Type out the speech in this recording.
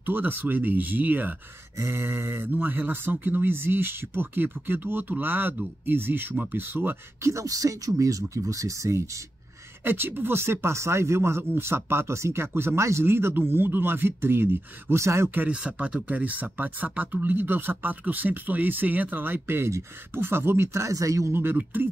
Toda a sua energia numa relação que não existe. Por quê? Porque do outro lado existe uma pessoa que não sente o mesmo que você sente. É tipo você passar e ver um sapato assim, que é a coisa mais linda do mundo numa vitrine. Você, ah, eu quero esse sapato, eu quero esse sapato, sapato lindo, é o sapato que eu sempre sonhei. Você entra lá e pede. Por favor, me traz aí um número